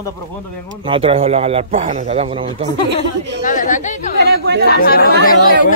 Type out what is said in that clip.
Profundo, bien hondo. Nosotros la paja nos tardamos un montón. La verdad que hay.